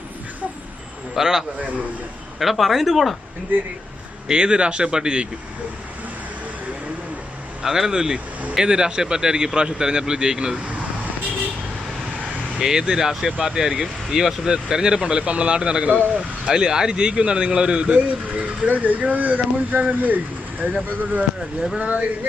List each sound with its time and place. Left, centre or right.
1.1 s speech: centre
1.5 s speech: right
2.4 s speech: centre
4.3 s speech: right
7.6 s speech: centre
12.5 s speech: centre
15.2 s speech: right
17.9 s speech: right
19.7 s speech: right
21.8 s speech: right